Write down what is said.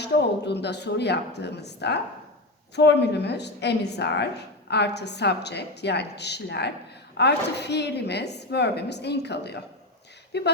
Olduğunda soru yaptığımızda formülümüz am, is, are artı subject yani kişiler artı fiilimiz, verb'imiz ing alıyor. Bir